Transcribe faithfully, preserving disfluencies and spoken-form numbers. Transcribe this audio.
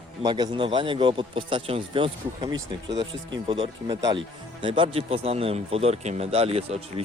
Magazynowanie go pod postacią związków chemicznych, przede wszystkim wodorki metali. Najbardziej poznanym wodorkiem metali jest oczywiście